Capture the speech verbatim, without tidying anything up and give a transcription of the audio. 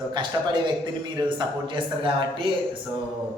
కష్టపడే వ్యక్తిని మీరు సపోర్ట్ చేస్తారు కాబట్టి సో.